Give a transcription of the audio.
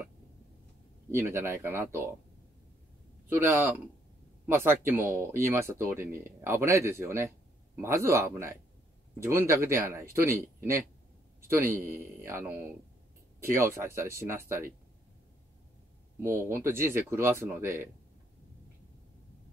いいのじゃないかなと。それは、まあさっきも言いました通りに危ないですよね。まずは危ない。自分だけではない。人にね、怪我をさせたり死なせたり。もう本当人生狂わすので、